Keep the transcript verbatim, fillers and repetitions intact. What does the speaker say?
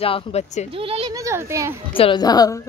जाओ बच्चे, झूला लेने चलते हैं। चलो जाओ।